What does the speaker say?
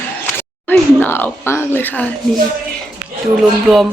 เฮ้ยหนาวมากเลยค่ะ นี่ ดูรวมๆ